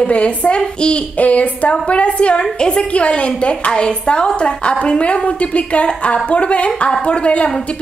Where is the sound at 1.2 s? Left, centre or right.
Left.